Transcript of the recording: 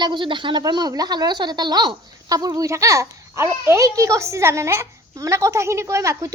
বস্তু দেখা নাপায়। মই ভাবিলোঁ শালৰ ওচৰত এটা লওঁ, কাপোৰ বৈ থাকা। আৰু এই কি কৰিছে জানেনে? মানে কথাখিনি কৈ মাকোটো।